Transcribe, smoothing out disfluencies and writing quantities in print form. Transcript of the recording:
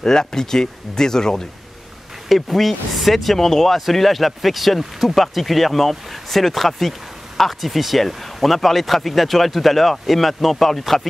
L'appliquer dès aujourd'hui. Et puis, septième endroit, celui-là, je l'affectionne tout particulièrement, c'est le trafic artificiel. On a parlé de trafic naturel tout à l'heure et maintenant on parle du trafic